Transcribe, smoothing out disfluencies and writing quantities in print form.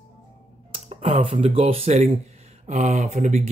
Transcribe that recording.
From the goal setting from the beginning.